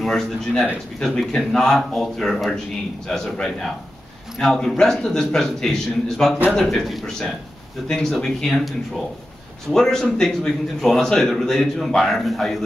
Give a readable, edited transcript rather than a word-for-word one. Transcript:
Ignores the genetics, because we cannot alter our genes as of right now. Now, the rest of this presentation is about the other 50%, the things that we can control. So what are some things we can control? And I'll tell you, they're related to environment, how you live.